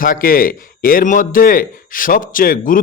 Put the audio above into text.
থাকে। এর মধ্যে সবচেয়ে